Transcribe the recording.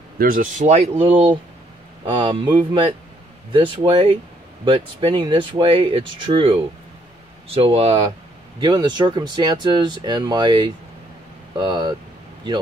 There's a slight little movement this way, but spinning this way, it's true. So given the circumstances and my